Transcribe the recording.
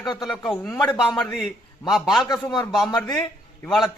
కార్యకర్తల యొక్క ఉమ్మడి బామ్మర్ది మా బాల్క సుమన్ బామ్మర్ది ఇవాళ.